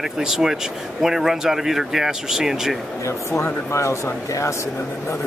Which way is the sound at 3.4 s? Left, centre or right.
Left.